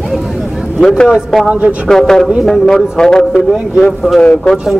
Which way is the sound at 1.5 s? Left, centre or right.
Right.